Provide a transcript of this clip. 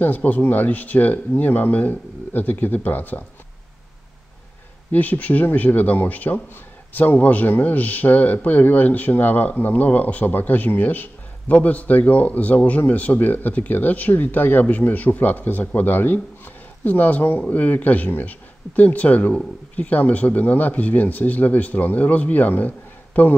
Ten sposób na liście nie mamy etykiety praca. Jeśli przyjrzymy się wiadomościom, zauważymy, że pojawiła się nam nowa osoba, Kazimierz. Wobec tego założymy sobie etykietę, czyli tak jakbyśmy szufladkę zakładali z nazwą Kazimierz. W tym celu klikamy sobie na napis więcej z lewej strony, rozwijamy pełną.